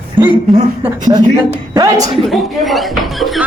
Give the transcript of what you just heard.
এই!